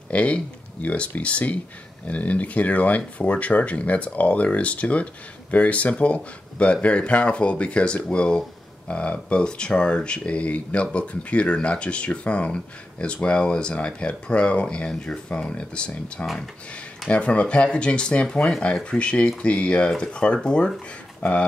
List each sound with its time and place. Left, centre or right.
0.1 s speech: left